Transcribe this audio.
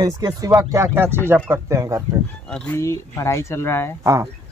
इसके सिवा क्या क्या चीज आप करते हैं घर पे? अभी पढ़ाई चल रहा है। हाँ।